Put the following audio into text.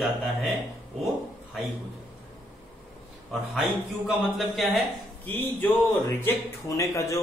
जाता है वो हाई हो जाता है। और हाई क्यू का मतलब क्या है कि जो रिजेक्ट होने का जो